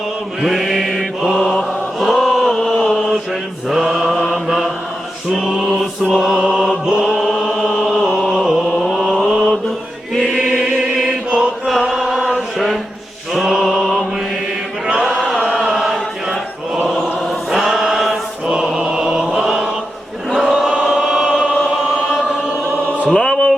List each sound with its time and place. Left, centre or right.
0.4 s mantra: centre
1.5 s chant: centre
3.7 s mantra: centre
6.3 s chant: centre
8.3 s a sound: centre
8.8 s chant: centre
10.2 s choir: centre
10.6 s chant: centre
11.7 s chant: centre
13.3 s mantra: centre
14.9 s chant: centre
20.8 s choir: centre
23.1 s music: centre